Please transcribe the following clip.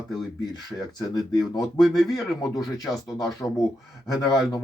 Більше, як це не дивно. От ми не віримо дуже часто нашому генеральному.